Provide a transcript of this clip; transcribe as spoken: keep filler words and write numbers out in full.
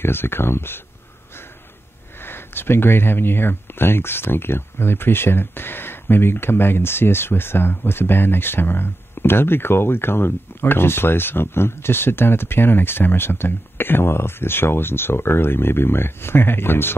As it comes. It's been great having you here. Thanks. Thank you. Really appreciate it. Maybe you can come back and see us with uh, with the band next time around. That'd be cool. We come and come Or just and play something. Just sit down at the piano next time or something. Yeah, well, if the show wasn't so early, maybe my Yeah. wasn't so.